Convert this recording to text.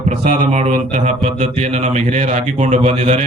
ಪ್ರಸಾದ ಮಾಡುವಂತಹ ಪದ್ಧತಿಯನ್ನು ನಮ್ಮ ಹಿರಿಯರು ಹಾಕಿಕೊಂಡು ಬಂದಿದ್ದಾರೆ.